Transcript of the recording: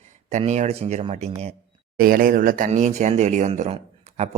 தண்ணியோடு செஞ்சிட மாட்டீங்க. இந்த இலையில உள்ள தண்ணியும் சேர்ந்து வெளியே வந்துடும். அப்போ.